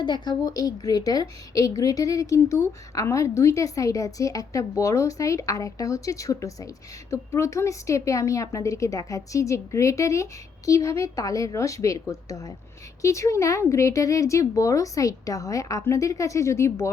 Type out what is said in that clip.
দেখাবো এই গ্রেটার। এই গ্রেটারের কিন্তু আমার দুইটা সাইড আছে, একটা বড় সাইড আর একটা হচ্ছে ছোট সাইড। তো প্রথম স্টেপে আমি আপনাদেরকে দেখাচ্ছি যে গ্রেটারে কিভাবে তালের রস বের করতে হয়। কিছুই না, গ্রেটারের যে বড় সাইডটা হয়, আপনাদের কাছে যদি বড়